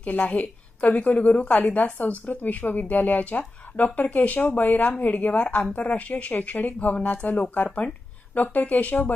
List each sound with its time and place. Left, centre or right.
0.0 s a woman's voice: left